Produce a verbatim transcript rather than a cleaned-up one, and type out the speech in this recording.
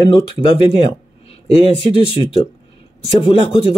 Un autre qui va venir. Et ainsi de suite. C'est pour la Côte d'Ivoire.